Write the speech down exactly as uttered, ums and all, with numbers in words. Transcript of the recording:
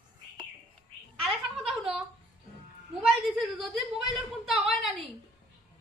আর এখন কথা শুনো, মোবাইল দিছে, যদি মোবাইলের কোনটা হয় না নি।